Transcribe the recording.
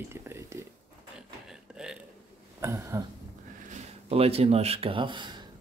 Aha. Bul aytayın, mına shkaf.